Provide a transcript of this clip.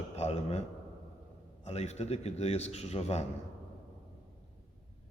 Palmy, ale i wtedy, kiedy jest krzyżowany.